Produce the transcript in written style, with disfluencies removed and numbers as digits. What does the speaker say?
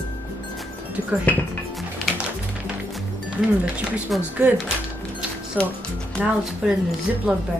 To crush it. The chippy smells good. So now let's put it in the Ziploc bag.